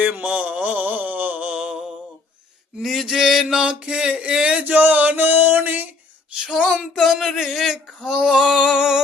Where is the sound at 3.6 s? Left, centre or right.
Right.